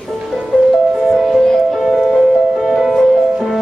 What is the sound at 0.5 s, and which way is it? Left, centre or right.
Music, left.